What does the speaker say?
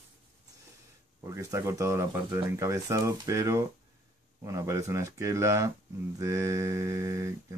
Porque está cortado la parte del encabezado, pero bueno, aparece una esquela de que